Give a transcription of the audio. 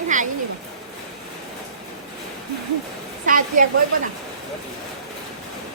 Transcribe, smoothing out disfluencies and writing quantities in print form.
หายอยู่ ซาเจียกเบิดป่ะน่ะ